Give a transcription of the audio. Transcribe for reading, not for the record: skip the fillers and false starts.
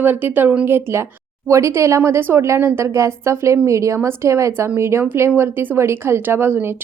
वरती तळून घेतल्या. वडी तेलामध्ये सोडल्यानंतर गॅसचा फ्लेम मीडियमच ठेवायचा. मीडियम फ्लेमवरतीच वडी खालच्या बाजूने.